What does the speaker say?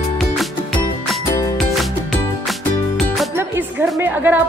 मतलब इस घर में अगर आप